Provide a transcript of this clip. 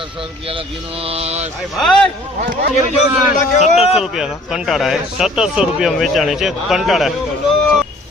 1700 રૂપિયા કંટાળા હે, 1700 રૂપિયામાં વેચાણી છે કંટાળા.